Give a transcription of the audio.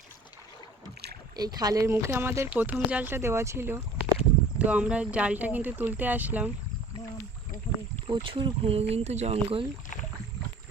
এই খালের মুখে আমাদের প্রথম জালটা দেওয়া ছিল, তো আমরা জালটা কিন্তু তুলতে আসলাম। প্রচুর ঘন কিন্তু জঙ্গল।